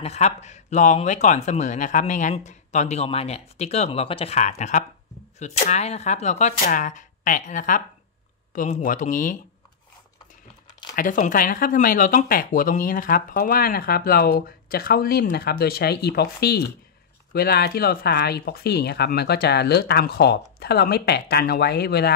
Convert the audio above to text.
นะครับรองไว้ก่อนเสมอนะครับ ไม่งั้นตอนดึงออกมาเนี่ยสติกเกอร์ของเราก็จะขาดนะครับ สุดท้ายนะครับเราก็จะแปะนะครับ ตรงหัวตรงนี้ อาจจะสงสัยนะครับทำไมเราต้องแปะหัวตรงนี้นะครับ เพราะว่านะครับเราจะเข้าลิ่มนะครับ โดยใช้ epoxy เวลาที่เราทา epoxy อย่างเงี้ยครับ มันก็จะเลอะตามขอบ ถ้าเราไม่แปะกันเอาไว้เวลา